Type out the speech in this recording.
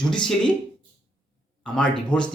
জুডিচিয়েলি আমাৰ ডিভ'ৰ্চ।